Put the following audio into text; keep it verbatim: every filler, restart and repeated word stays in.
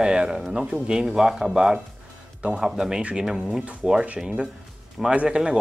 Era. Não que o game vá acabar tão rapidamente, o game é muito forte ainda, mas é aquele negócio.